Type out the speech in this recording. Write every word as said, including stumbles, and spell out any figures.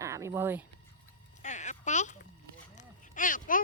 อาบอีกบ่เฮ้ย อาบไป อาบแล้ว.